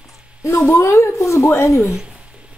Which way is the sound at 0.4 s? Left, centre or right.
Left.